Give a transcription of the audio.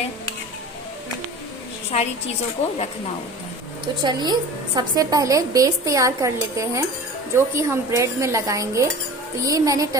सारी चीज़ों को रखना होता है। तो चलिए सबसे पहले बेस तैयार कर लेते हैं जो कि हम ब्रेड में लगाएंगे। तो ये मैंने